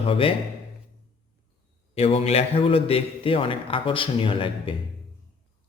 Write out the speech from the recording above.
হবে এবং লেখাগুলো দেখতে অনেক আকর্ষণীয় লাগবে।